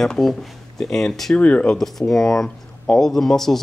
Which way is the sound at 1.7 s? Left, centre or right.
Centre.